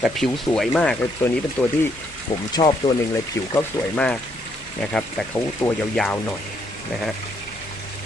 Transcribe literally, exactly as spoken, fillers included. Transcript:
แต่ผิวสวยมากตัวนี้เป็นตัวที่ผมชอบตัวหนึ่งเลยผิวเขาสวยมาก นะครับ แต่เขาตัวยาวๆหน่อยนะฮะ